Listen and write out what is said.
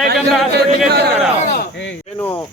ಏನು.